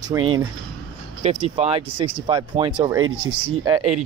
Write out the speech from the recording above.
Between 55 to 65 points over 82